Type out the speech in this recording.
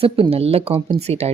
கசப்பு நல்லா காம்பன்சேட்.